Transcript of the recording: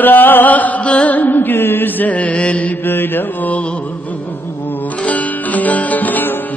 Bıraktın güzel, böyle olur mu?